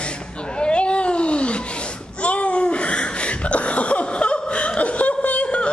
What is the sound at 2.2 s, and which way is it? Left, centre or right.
Laughter, left.